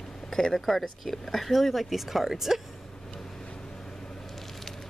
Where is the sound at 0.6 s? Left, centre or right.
Centre.